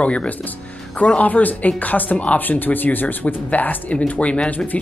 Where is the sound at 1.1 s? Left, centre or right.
Left.